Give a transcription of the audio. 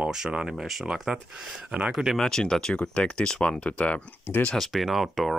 Motion animation like that. And I could imagine that you could take this one to the, this has been outdoor.